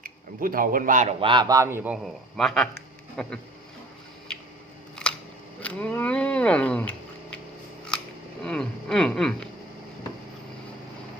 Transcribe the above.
ผู้เฒ่าเพิ่นว่าดอกว่า บ่าวมีบ่ฮู้ มา